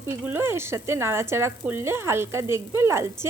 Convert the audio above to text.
গুলো এর সাথে নাড়াচাড়া করলে হালকা দেখবে লালচে।